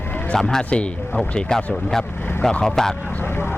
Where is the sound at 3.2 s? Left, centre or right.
Left.